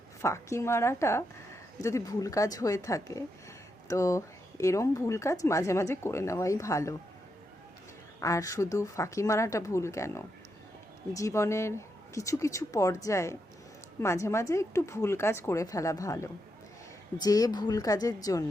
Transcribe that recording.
ফাঁকি মারাটা যদি ভুল কাজ হয়ে থাকে, তো এরম ভুল কাজ মাঝে মাঝে করে নেওয়াই ভালো। আর শুধু ফাঁকি মারাটা ভুল কেন, জীবনের কিছু কিছু পর্যায়ে মাঝে মাঝে একটু ভুল কাজ করে ফেলা ভালো, যে ভুল কাজের জন্য।